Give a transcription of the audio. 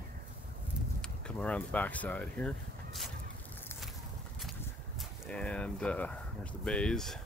Come around the back side here. And there's the bays.